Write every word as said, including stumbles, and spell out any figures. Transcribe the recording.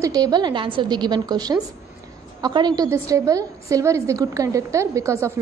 The table and answer the given questions. According to this table, silver is the good conductor because of